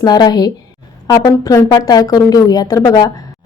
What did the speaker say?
आहे. आपण front part तयार करून घेऊया. तर बघा.